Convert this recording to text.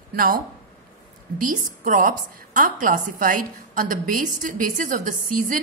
Now, these crops are classified on the basis of the season.